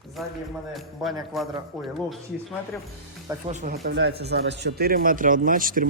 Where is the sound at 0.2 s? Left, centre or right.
Centre.